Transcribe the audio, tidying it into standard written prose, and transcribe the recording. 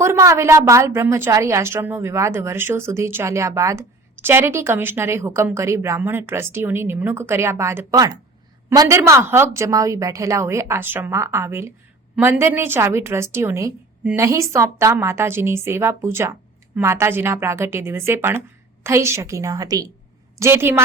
ડાકોરમાં આવેલા બાલ બ્રહ્મચારી આશ્રમનો વિવાદ વર્ષો સુધી ચાલ્યા બાદ ચેરિટી કમિશનરે હુકમ કરી બ્રાહ્મણ ટ્રસ્ટીઓની નિમણૂક કર્યા બાદ પણ મંદિરમાં હક જમાવી બેઠેલાઓએ આશ્રમમાં આવેલ મંદિરની ચાવી ટ્રસ્ટીઓને નહીં સોંપતા માતાજીની સેવા પૂજા માતાજીના પ્રાગટ્ય દિવસે પણ થઈ શકી ન હતી. જેથી